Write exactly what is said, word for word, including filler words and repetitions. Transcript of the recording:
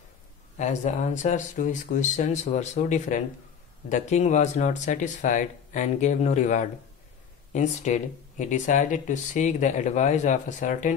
As the answers to his questions were so different, the king was not satisfied and gave no reward. Instead, he decided to seek the advice of a certain.